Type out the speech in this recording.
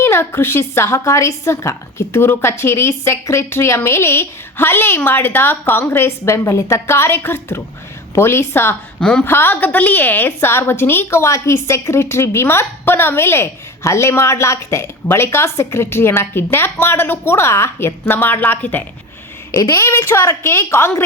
ಕೃಷಿ ಸಹಕಾರಿ ಸಂಘ ಕಿತ್ತೂರು ಕಚೇರಿ ಸೆಕ್ರೆಟರಿಯ ಮೇಲೆ ಹಲ್ಲೆ ಮಾಡಿದ ಕಾಂಗ್ರೆಸ್ ಬೆಂಬಲಿತ ಕಾರ್ಯಕರ್ತರು. ಪೊಲೀಸ ಮುಂಭಾಗದಲ್ಲಿಯೇ ಸಾರ್ವಜನಿಕವಾಗಿ ಸೆಕ್ರೆಟರಿ ಭೀಮಪ್ಪನ ಮೇಲೆ ಹಲ್ಲೆ ಮಾಡಲಾಗಿದೆ. ಬಳಿಕ ಸೆಕ್ರೆಟರಿಯನ್ನ ಕಿಡ್ನಾಪ್ ಮಾಡಲು ಕೂಡ ಯತ್ನ ಮಾಡಲಾಗಿದೆ. ಇದೇ ವಿಚಾರಕ್ಕೆ ಕಾಂಗ್ರೆಸ್.